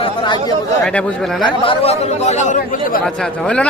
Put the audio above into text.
এটা বুঝবে না, না? আচ্ছা আচ্ছা, হইলো না।